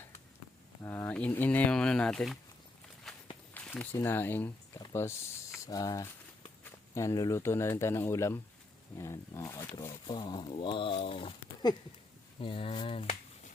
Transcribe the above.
In na yung ano natin. Yung sinaing. Tapos, yan, luluto na rin tayo ng ulam. Yan, mga katropa. Wow. Yan.